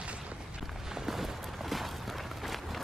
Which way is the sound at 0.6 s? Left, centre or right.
Centre.